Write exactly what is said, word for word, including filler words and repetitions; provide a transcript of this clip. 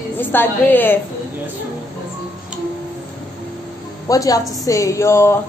Mister Gray, Yes, what do you have to say? Your